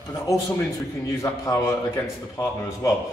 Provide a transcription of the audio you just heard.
But that also means we can use that power against the partner as well.